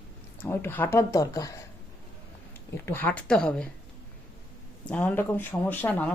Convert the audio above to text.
আমার একটু হাঁটার দরকার, একটু হাঁটতে হবে। নানান রকম সমস্যা, নানান।